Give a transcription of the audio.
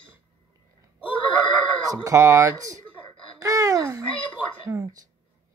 Some cards.